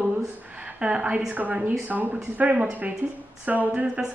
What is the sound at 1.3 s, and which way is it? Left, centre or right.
A woman's voice, right.